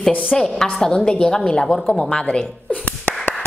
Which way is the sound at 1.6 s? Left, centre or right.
Centre.